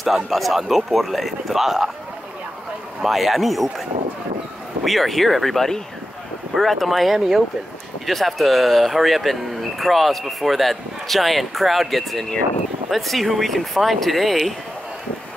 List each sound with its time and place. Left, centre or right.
0.0 s speech: centre
3.0 s speech: centre
4.8 s speech: centre